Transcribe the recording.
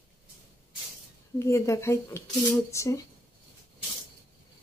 গিয়ে দেখাই কি হচ্ছে।